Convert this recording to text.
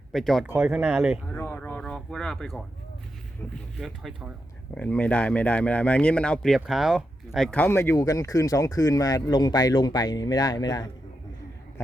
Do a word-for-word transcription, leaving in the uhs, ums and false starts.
ไปจอดคอยข้างหน้าเลย รอรอรอหัวหน้าไปก่อน เดี๋ยวถอยถอยออก ไม่ได้ไม่ได้ไม่ได้มาอย่างนี้มันเอาเปรียบเขาไอ้เขามาอยู่กันคืนสองคืนมาลงไปลงไปนี่ไม่ได้ไม่ได้